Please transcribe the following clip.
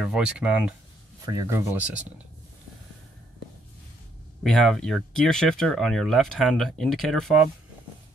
Your voice command for your Google Assistant. We have your gear shifter on your left hand indicator fob.